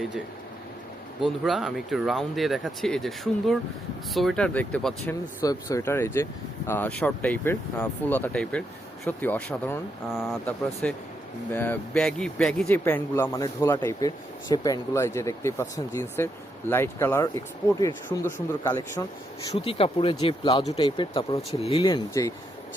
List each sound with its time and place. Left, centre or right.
1.2 s speech: centre
5.4 s speech: centre